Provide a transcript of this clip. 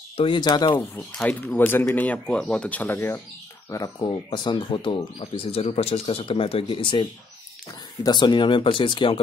तो ये ज़्यादा हाइट वज़न भी नहीं है, आपको बहुत अच्छा लगेगा। अगर आपको पसंद हो तो आप इसे ज़रूर परचेज़ कर सकते हैं। मैं तो इसे 1099 में परचेज़ किया हूँ।